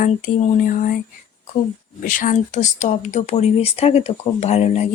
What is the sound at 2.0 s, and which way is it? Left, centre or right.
Speech, left.